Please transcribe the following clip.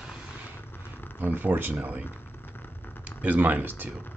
unfortunately, is -2.